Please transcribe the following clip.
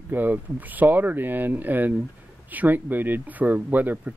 Soldered in and shrink booted for weather.